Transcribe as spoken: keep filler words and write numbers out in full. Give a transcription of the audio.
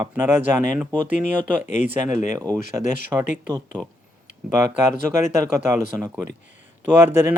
আপনারা জানেন, প্রতিনিয়ত এই চ্যানেলে ঔষধের সঠিক তথ্য বা কার্যকারিতার কথা আলোচনা করি। তো আর দেরি।